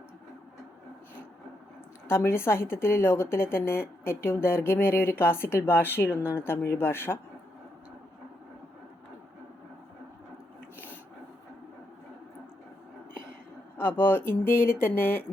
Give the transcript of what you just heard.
തമിഴ് സാഹിത്യത്തിൽ ലോകത്തിലെ തന്നെ ഏറ്റവും ദൈർഘ്യമേറിയ ഒരു ക്ലാസിക്കൽ ഭാഷയിലൊന്നാണ് തമിഴ് ഭാഷ. അപ്പോൾ ഇന്ത്യയിൽ തന്നെ